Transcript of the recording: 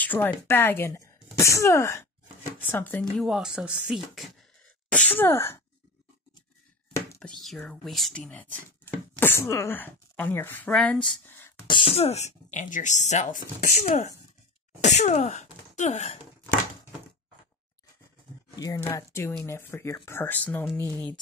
Destroy Bagan. Something you also seek. But you're wasting it on your friends and yourself. You're not doing it for your personal needs.